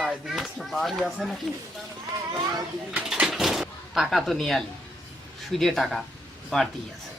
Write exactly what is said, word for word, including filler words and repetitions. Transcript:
বাড়ি আছে নাকি? টাকা তো নিয়ে আলি, সুদে টাকা বাড়তি আছে।